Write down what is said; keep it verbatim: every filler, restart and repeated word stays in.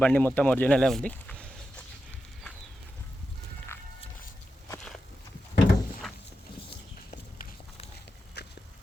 బండి మొత్తం ఒరిజినలే ఉంది.